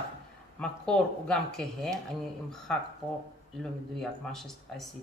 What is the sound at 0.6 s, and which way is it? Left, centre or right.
Speech, centre.